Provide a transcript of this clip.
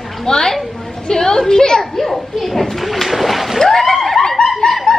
One, two, three.